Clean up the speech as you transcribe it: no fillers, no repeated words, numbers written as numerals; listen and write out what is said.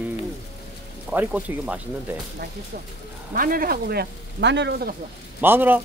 꽈리고추 이거 맛있는데. 맛있어. 마늘하고 왜? 마늘 어디 갔어? 마누라?